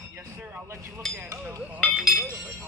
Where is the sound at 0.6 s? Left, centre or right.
Right.